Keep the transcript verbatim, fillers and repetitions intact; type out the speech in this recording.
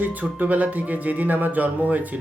সেই ছোট্টবেলা থেকে যেদিন আমার জন্ম হয়েছিল।